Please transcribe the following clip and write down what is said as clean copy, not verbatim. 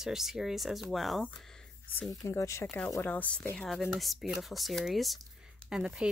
Series as well. So you can go check out what else they have in this beautiful series. And the page.